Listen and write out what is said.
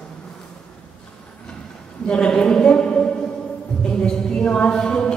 De repente, el destino hace